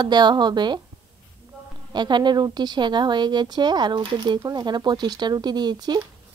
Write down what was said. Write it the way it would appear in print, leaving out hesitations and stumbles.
দেওয়া হবে। এখানে রুটি সেঁকা হয়ে গেছে। আর ওকে দেখুন এখানে 25টা রুটি দিয়েছি।